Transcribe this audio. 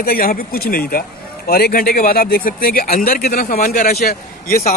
तक यहाँ पे कुछ नहीं था और एक घंटे के बाद आप देख सकते हैं कि अंदर कितना सामान का रश है। ये।